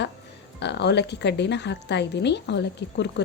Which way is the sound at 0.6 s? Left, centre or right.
Left.